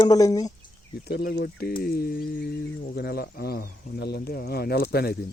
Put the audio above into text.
ఎన్ని రోజులైంది? ఇతరులు కొట్టి ఒక నెల, ఒక నెల అంటే నెల పైన అయిపోయింది.